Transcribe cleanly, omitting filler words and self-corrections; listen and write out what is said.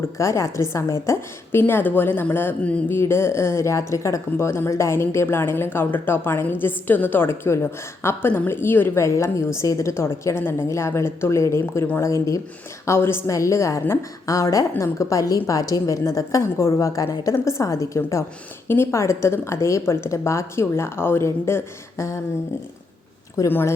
കൊടുക്കുക രാത്രി സമയത്ത്. പിന്നെ അതുപോലെ നമ്മൾ വീട് രാത്രി കിടക്കുമ്പോൾ നമ്മൾ ഡൈനിങ് ടേബിൾ ആണെങ്കിലും കൗണ്ടർ ടോപ്പ് ആണെങ്കിലും ജസ്റ്റ് ഒന്ന് തുടയ്ക്കുമല്ലോ. അപ്പോൾ നമ്മൾ ഈ ഒരു വെള്ളം യൂസ് ചെയ്തിട്ട് തുടയ്ക്കുകയാണെന്നുണ്ടെങ്കിൽ ആ വെളുത്തുള്ളിയുടെയും കുരുമുളകിന്റെയും ആ ഒരു സ്മെല്ല് കാരണം അവിടെ നമുക്ക് പല്ലിയും പാറ്റയും വരുന്നതൊക്കെ നമുക്ക് ഒഴിവാക്കാനായിട്ട് നമുക്ക് സാധിക്കും കേട്ടോ. ഇനിയിപ്പോൾ അടുത്തതും അതേപോലെ തന്നെ ബാക്കിയുള്ള ആ ഒരു 2 കുരുമുളക്.